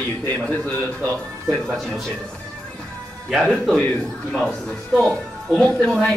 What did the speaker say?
いうテーマでずっと生徒たちに教えてます。やるという今を過ごすと、思ってもない。